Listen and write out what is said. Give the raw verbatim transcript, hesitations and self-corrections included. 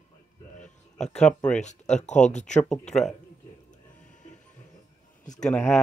A cup race uh, called the Triple Threat. It's gonna have.